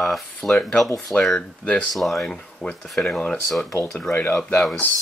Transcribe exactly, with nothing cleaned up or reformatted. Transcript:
Uh, flare, double flared this line with the fitting on it so it bolted right up. That was